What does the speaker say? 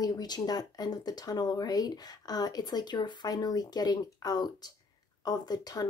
Reaching that end of the tunnel, right? It's like you're finally getting out of the tunnel.